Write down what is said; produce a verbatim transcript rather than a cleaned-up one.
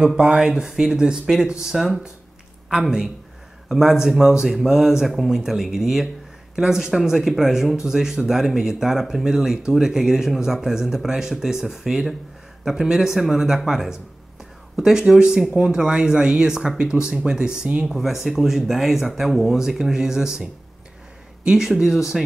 Do Pai, do Filho e do Espírito Santo. Amém. Amados irmãos e irmãs, é com muita alegria que nós estamos aqui para juntos estudar e meditar a primeira leitura que a Igreja nos apresenta para esta terça-feira da primeira semana da Quaresma. O texto de hoje se encontra lá em Isaías, capítulo cinquenta e cinco, versículos de dez até o onze, que nos diz assim: Isto diz o Senhor.